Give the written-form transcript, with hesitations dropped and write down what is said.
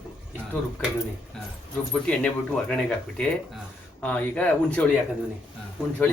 ಇಷ್ಟು ರುಬ್ಕೊಂಡಿವ್ನಿ. ರುಬ್ಬಿಟ್ಟು ಎಣ್ಣೆ ಬಿಟ್ಟು ಒಗ್ಗರಣೆಗೆ ಹಾಕ್ಬಿಟ್ಟು ಈಗ ಹುಣ್ಸೆ ಹುಳಿ ಹಾಕೊಂಡಿವ್ನಿ. ಹುಣ್ಸೆ ಹುಳಿ.